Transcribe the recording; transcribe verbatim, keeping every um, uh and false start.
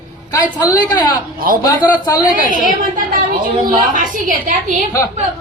काय चाललंय काय हा बाजारात चाललंय काय? हे म्हणतात दहावीची मुलं फाशी घेतात हे. हा.